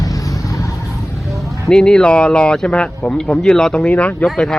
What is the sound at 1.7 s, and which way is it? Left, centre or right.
Speech, centre.